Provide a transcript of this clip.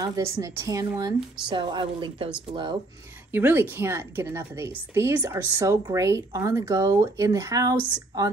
This and a tan one, so I will link those below. You really can't get enough of these. These are so great on the go, in the house,